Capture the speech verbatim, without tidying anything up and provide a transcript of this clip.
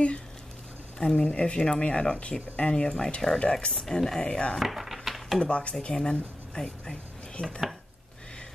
I mean, if you know me, I don't keep any of my tarot decks in a, uh, in the box they came in. I, I hate that.